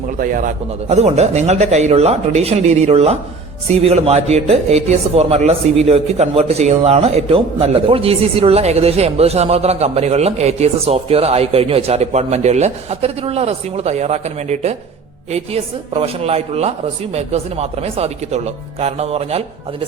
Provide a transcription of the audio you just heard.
തയ്യാറാക്കുന്നത്. അതുകൊണ്ട് നിങ്ങളുടെ കയ്യിലുള്ള ട്രഡീഷണൽ രീതിയിലുള്ള സിവികൾ മാറ്റിയിട്ട് എടിഎസ് ഫോർമാറ്റുള്ള സിവിയിലേക്ക് കൺവേർട്ട് ചെയ്യുന്നതാണ് ഏറ്റവും നല്ലത്. ഇപ്പോൾ ജിസിസിയിലുള്ള ഏകദേശം 80 ശതമാനത്തോളം കമ്പനികളിലും എടിഎസ് സോഫ്റ്റ്വെയർ ആയി കഴിഞ്ഞു എച്ച്ആർ ഡിപ്പാർട്ട്മെന്റുകളിൽ. അത്തരത്തിലുള്ള റെസ്യൂമുകൾ തയ്യാറാക്കാൻ വേണ്ടിയിട്ട് എടിഎസ് പ്രൊഫഷണൽ ആയിട്ടുള്ള റെസ്യൂം മേക്കേഴ്സിന് മാത്രമേ സാധിക്കത്തുള്ളൂ. കാരണം എന്ന് പറഞ്ഞാൽ അതിന്റെ